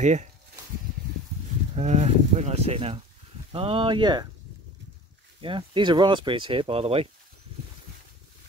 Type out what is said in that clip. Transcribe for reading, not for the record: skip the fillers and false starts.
Here. Where can I see it now? Oh yeah. Yeah, these are raspberries here, by the way.